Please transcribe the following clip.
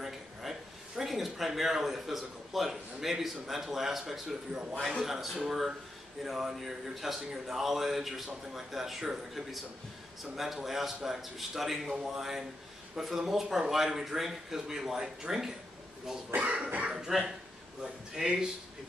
Drinking, right? Drinking is primarily a physical pleasure. There may be some mental aspects to it. If you're a wine connoisseur, you know, and you're testing your knowledge or something like that, sure, there could be some mental aspects. You're studying the wine. But for the most part, why do we drink? Because we like drinking. For those of us that like to drink. We like the taste. People